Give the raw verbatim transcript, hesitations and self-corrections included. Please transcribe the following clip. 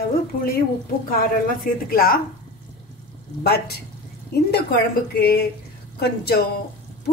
புளி, உப்பு, காரம் எல்லாம் சேர்த்துக்கலாம். பட் இந்த குழம்புக்கு கொஞ்சம்.